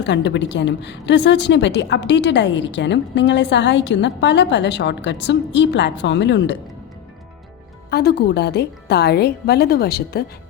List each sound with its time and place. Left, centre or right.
0.0 s a woman's voice: left
7.9 s a woman's voice: left